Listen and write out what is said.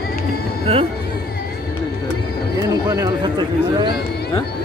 ይህን እንኳን አልፈተሽም።